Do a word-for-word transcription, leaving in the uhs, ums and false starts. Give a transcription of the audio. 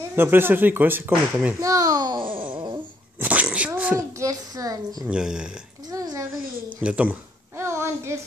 No, pero ese es rico, ese come también. No. I want this one. Ya, ya, ya. This one's ugly. Ya toma. I don't want this.